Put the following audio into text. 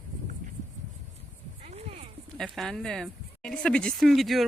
Anne. Efendim. Melisa, bir cisim gidiyor.